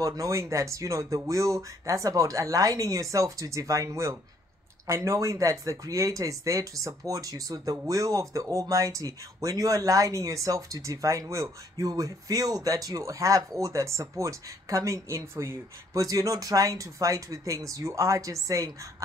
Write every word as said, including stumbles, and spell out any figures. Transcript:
Knowing that, you know, the will, that's about aligning yourself to divine will and knowing that the Creator is there to support you. So the will of the Almighty, when you're aligning yourself to divine will, you will feel that you have all that support coming in for you. But you're not trying to fight with things. You are just saying,